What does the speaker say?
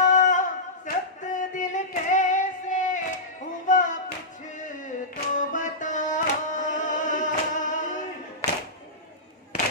सख्त दिल कैसे हुआ कुछ तो बता।